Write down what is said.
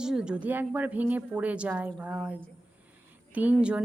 যদি একবার ভেঙে পড়ে যায় ভাই, তিনজন।